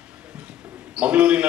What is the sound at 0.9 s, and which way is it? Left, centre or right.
Speech, centre.